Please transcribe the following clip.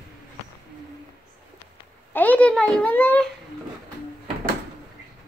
Aiden, are you in there?